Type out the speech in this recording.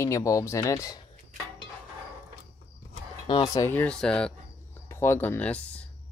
Bulbs in it. Also, here's a plug on this.